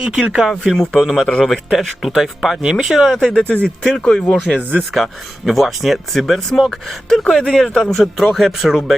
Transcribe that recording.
I kilka filmów pełnometrażowych też tutaj wpadnie. Myślę, że na tej decyzji tylko i wyłącznie zyska właśnie Cybersmok, tylko jedynie, że teraz muszę trochę przeróbek.